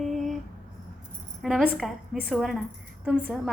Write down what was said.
नमस्कार, मी सुवर्णा, तुमचं.